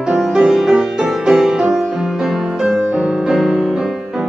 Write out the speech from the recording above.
(no speech)